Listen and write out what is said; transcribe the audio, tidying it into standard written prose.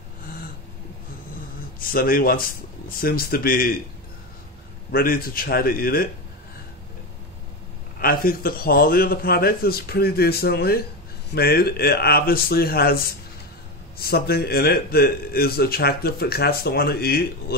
Sunny seems to be ready to try to eat it. I think the quality of the product is pretty decently made. It obviously has something in it that is attractive for cats that want to eat.